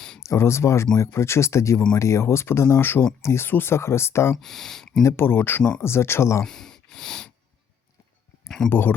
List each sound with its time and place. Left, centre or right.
0.2 s speech: left
4.4 s speech: centre
5.0 s speech: left
6.4 s a sound: centre
8.4 s speech: centre
8.7 s speech: left